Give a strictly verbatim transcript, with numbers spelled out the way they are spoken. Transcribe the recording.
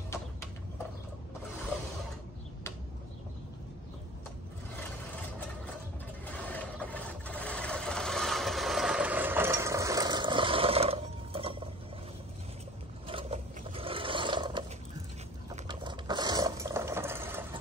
(no speech)